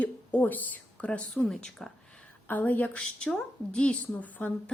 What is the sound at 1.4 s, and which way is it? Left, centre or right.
Speech, centre.